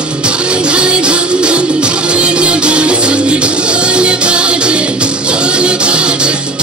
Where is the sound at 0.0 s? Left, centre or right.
Right.